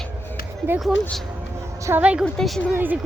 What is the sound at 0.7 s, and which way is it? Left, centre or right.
Speech, right.